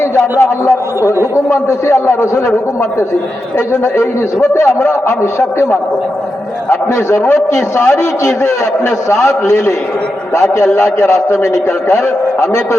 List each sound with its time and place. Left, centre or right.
0.3 s a man's voice: left
3.7 s a man's voice: left
6.7 s a man's voice: left